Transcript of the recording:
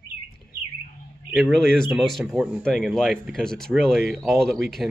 It really is the most important thing in life because it's really all that we can